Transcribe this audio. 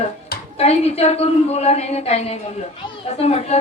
काही विचार करून बोला नाही ना काही नाही म्हणलं. असं म्हटलं.